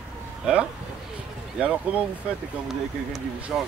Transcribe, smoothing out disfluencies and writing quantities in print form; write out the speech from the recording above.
Hein? Et alors comment vous faites quand vous avez quelqu'un qui vous charge?